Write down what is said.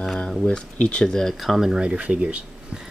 with each of the Kamen Rider figures.